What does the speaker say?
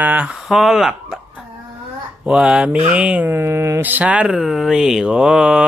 Khalaq. Wa min syarri.